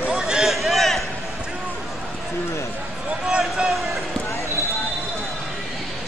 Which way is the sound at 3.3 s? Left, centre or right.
Centre.